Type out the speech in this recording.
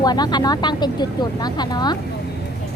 วเนาะค่ะเนาะตั้งเป็นจุดๆเนาะค่ะเนาะ